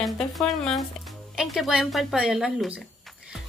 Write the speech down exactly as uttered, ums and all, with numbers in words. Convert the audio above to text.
Diferentes formas en que pueden parpadear las luces.